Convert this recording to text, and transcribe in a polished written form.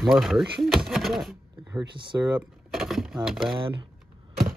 More Hershey's? Look at that. Hershey's syrup. Not bad.